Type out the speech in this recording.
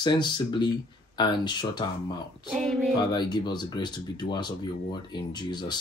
Sensibly and shut our mouths. Amen. Father, you give us the grace to be doers of your word in Jesus'